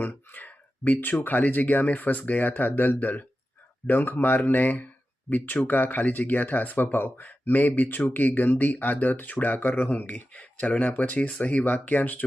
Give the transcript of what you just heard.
बिच्छू खाली जगह में फंस गया था, दलदल। डंक मारने बिच्छू का ખાલી જગ્યા था, स्वभाव। मैं बिच्छू की गंदी आदत छुड़ाकर रहूंगी। ચાલો, એના પછી સહી વાક્યાંશ.